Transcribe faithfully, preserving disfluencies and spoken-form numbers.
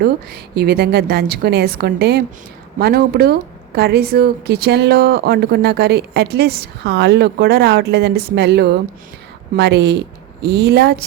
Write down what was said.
ఈ విధంగా దంచుకుని వేసుకుంటే మనం ఇప్పుడు కర్రీస్ కిచెన్లో వండుకున్న curry at least హాల్లో కూడా రావట్లేదండి స్మెల్. మరి ఇలా.